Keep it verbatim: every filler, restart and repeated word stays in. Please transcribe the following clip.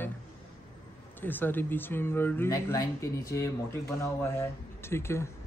ये सारी बीच में embroidery, neck line के नीचे मोटिव बना हुआ है। ठीक है।